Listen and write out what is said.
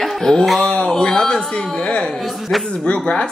Whoa, we haven't seen this. This is real grass?